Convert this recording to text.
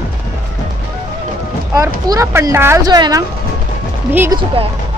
और पूरा पंडाल जो है ना भीग चुका है।